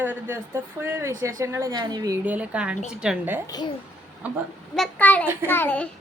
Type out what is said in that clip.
ഒരു ദിവസത്തെ ഫുൾ വിശേഷങ്ങൾ ഞാൻ ഈ വീഡിയോയിൽ കാണിച്ചിട്ടുണ്ട്. അപ്പം.